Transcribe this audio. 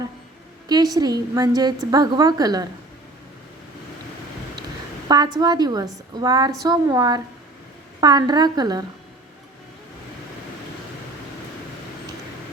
केशरी म्हणजेच भगवा कलर. पाचवा दिवस, वार सोमवार, पांढरा कलर.